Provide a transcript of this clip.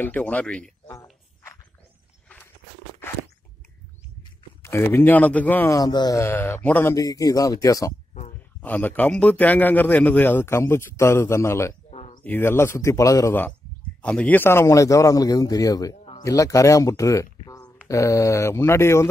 உணர்வீங்க. இது விஞ்ஞானத்துக்கும் அந்த மூட நம்பிக்கைக்கும் இதுதான் வித்தியாசம். அந்த கம்பு தேங்காய்ங்கிறது என்னது? அது கம்பு சுத்தாது தன்னால், இதெல்லாம் சுற்றி பழகிறது தான். அந்த ஈசான மூளை தவிர அவங்களுக்கு எதுவும் தெரியாது. இல்லை கரையாம்புற்று முன்னாடி வந்து.